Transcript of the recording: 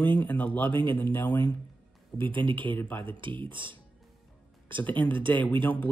And the loving and the knowing will be vindicated by the deeds. Because at the end of the day, we don't believe.